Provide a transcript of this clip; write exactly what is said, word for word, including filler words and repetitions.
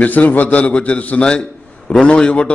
మిశ్రమ ఫలితాలు గోచరిస్తున్నాయి. రుణం ఇవ్వటం.